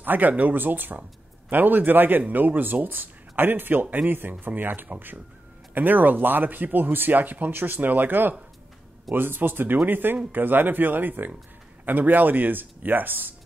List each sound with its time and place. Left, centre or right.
0.0 s speech: right